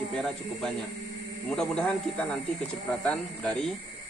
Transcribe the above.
Cipera cukup banyak. Mudah-mudahan kita nanti kecipratan dari